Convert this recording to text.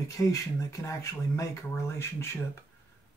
Communication that can actually make a relationship.